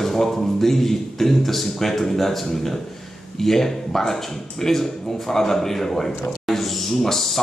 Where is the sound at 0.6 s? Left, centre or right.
Centre.